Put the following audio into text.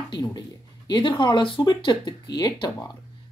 நாட்டினுடைய எதிர்கால சுபிட்சத்துக்கு ஏற்றவாறு.